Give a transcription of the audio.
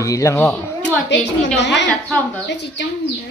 Yim leej os. Cuaj ces tsis cov hab tsav thoj nkawd.